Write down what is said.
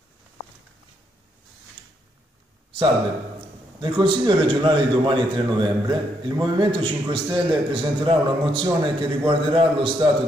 Salve. Nel Consiglio regionale di domani 3 novembre, il Movimento 5 Stelle presenterà una mozione che riguarderà lo stato